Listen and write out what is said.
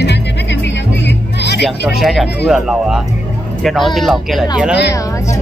Chẳng tôi sẽ chẳng nuôi là lâu à cho nó từ lâu kia là chia lắm.